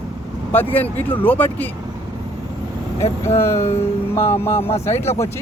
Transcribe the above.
15 ఫీట్లు లోపలికి మా సైట్లోకి వచ్చి.